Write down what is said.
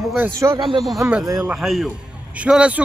أبو قيس، شلونك عمي أبو محمد؟ يلا حيو. شلون السوق؟